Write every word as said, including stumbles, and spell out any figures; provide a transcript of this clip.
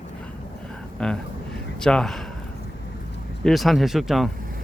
예. 자, 일산 해수욕장.